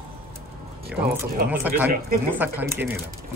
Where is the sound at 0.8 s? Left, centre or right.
Centre.